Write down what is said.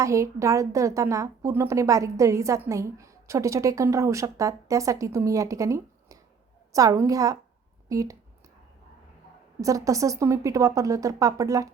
आहे, डाळ दळताना पूर्णपणे बारीक दळली जात नाही, छोटे छोटे कण राहू शकतात, त्यासाठी तुम्ही या ठिकाणी चाळून घ्या पीठ. जर तसंच तुम्ही पीठ वापरलं तर पापड.